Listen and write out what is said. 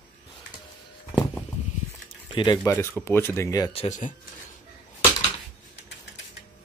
फिर एक बार इसको पोंछ देंगे अच्छे से।